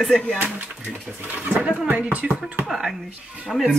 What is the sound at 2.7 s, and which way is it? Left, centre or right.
Speech, centre.